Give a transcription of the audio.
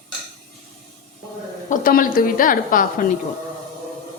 கொத்தமல்லி தூவிட்டு அடுப்பை ஆஃப் பண்ணிக்குவோம்.